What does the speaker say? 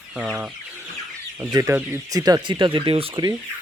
যেটা চিটা চিটা যেটা ইউজ করি।